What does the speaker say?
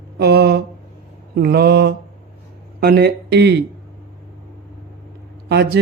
અ, લ અને ઈ. આજે.